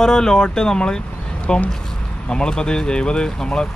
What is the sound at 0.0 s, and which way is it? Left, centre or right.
Speech, centre.